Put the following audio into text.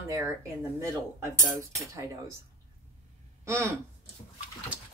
There in the middle of those potatoes.